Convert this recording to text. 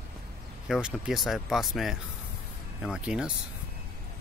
Kjo është në pjesa e pasme e makinës.